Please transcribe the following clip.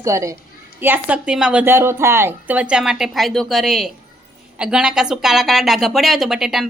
કરે, યાદશક્તિમાં વધારો થાય, ત્વચા માટે ફાયદો કરે. આ ઘણા કશું કાળા કાળા ડાઘા પડ્યા હોય તો બટેટાના.